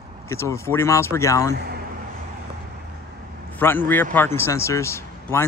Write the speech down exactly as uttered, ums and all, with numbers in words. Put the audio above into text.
Gets over forty miles per gallon. Front and rear parking sensors, blind